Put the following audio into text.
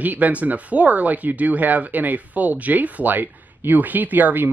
Heat vents in the floor like you do have in a full Jayflight, you heat the RV